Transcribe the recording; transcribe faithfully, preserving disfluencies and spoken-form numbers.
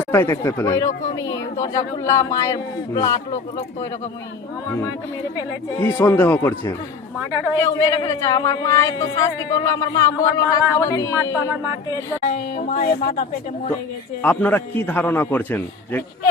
অবস্থায় দেখতে পেলেন? ওই রকমই দরজা খুললাম, মায়ের ব্লাড লোক রক্ত ওই রকমই। কি সন্দেহ করছেন? কেউ মেরে ফেলেছে। আমার মা এত শাস্তি করলো, আমার মা মরলো না কোনোদিন। আমার মাকে মায়ের মাথা পেটে মরে গেছে। আপনারা কি ধারণা করছেন যে?